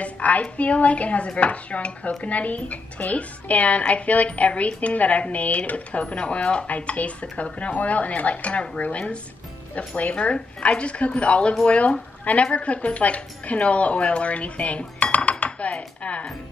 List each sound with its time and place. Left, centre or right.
0.0 s speech: left